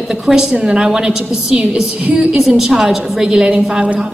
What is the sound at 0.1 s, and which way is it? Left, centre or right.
A woman's voice, centre.